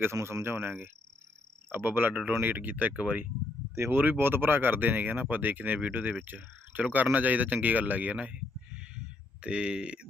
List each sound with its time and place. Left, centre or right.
0.0 s speech: right; by 8.4 s centre
9.4 s speech: centre